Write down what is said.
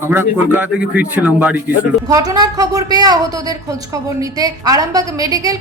আমরা কলকাতা থেকে ফিরছিলাম বাড়ি কিছু। ঘটনার খবর পেয়ে আহতদের খোঁজ খবর নিতে আরামবাগ মেডিকেল